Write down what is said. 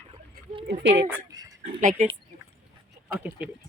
And feed it. Like this. Okay, feed it.